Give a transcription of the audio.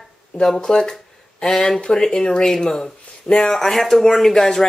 Double click and put it in RAID mode. Now, I have to warn you guys right